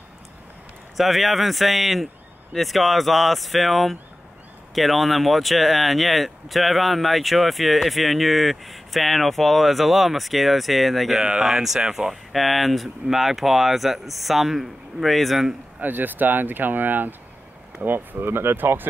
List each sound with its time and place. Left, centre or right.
0.9 s speech: centre
11.1 s speech: centre
15.8 s speech: right